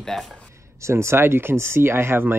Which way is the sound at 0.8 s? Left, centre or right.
Right.